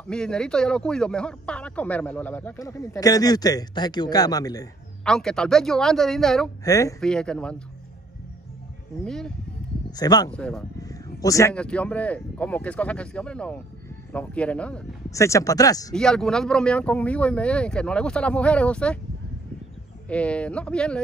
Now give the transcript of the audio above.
Mi dinerito yo lo cuido mejor para comérmelo, la verdad que es lo que me interesa. ¿Qué le dijo usted? Estás equivocada, mami, le dijo. Aunque tal vez yo ande dinero, ¿Eh? Fíjese que no ando. Mire. Se van. Se van. O sea, miren, este hombre, como que es cosa que este hombre no quiere nada. Se echan para atrás. Y algunas bromean conmigo y me dicen que no le gustan las mujeres a usted. No, bien, le